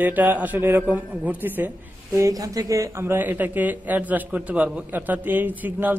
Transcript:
এটা আসলে এরকম ঘুরতেছে। তো এইখান থেকে আমরা এটাকে অ্যাডজাস্ট করতে পারবো, অর্থাৎ এই সিগন্যাল।